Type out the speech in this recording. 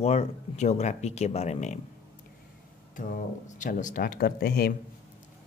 World geography के बारे में। तो चलो स्टार्ट करते हैं।